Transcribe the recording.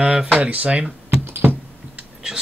Fairly same. Just